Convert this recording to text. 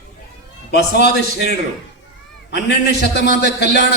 ಬಸವಾದಿ ಶರಣರು 12ನೇ ಶತಮಾನದ ಕಲ್ಯಾಣ.